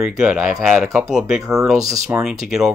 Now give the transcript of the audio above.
Good. I've had a couple of big hurdles this morning to get over.